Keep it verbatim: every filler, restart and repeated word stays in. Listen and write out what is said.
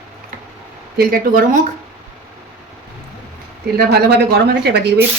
তেলটা একটু গরম হোক। তেলটা ভালোভাবে গরম হয়ে গেছে, এবার দিয়ে দেবো।